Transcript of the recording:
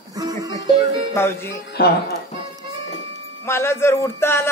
भाऊजी, हा. मला जर उठता आला.